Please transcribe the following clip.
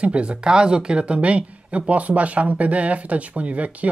Empresa. Caso eu queira também, eu posso baixar um PDF, está disponível aqui.